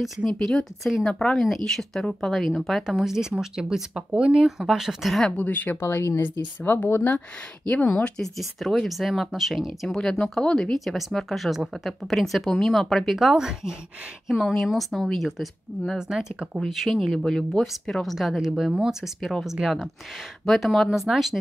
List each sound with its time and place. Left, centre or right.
0.2 s speech: centre
2.3 s speech: centre
3.1 s speech: centre
4.5 s speech: centre
5.3 s a woman's voice: left
5.8 s speech: left
7.7 s speech: left
8.4 s speech: centre
14.2 s speech: centre